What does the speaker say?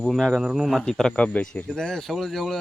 ಭೂಮ್ಯಾಗ ಅಂದ್ರೂ ಮತ್ತೆ ಈ ಥರ ಕಬ್ಬು ಬೆಳ್ಸೀರಿ. ಇದು ಸವಳ ಜವಳ.